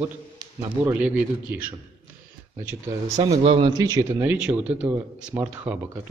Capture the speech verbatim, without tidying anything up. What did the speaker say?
От набора LEGO Education. Значит, самое главное отличие — это наличие вот этого smart hub а, который